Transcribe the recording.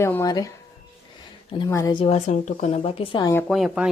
અમારે. અને મારે હજી વાસણ ઉટકવાના બાકી છે. અહીંયા કોઈ પાણી.